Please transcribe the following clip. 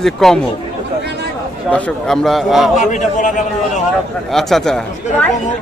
কম হোক। দর্শক আমরা আচ্ছা আচ্ছা।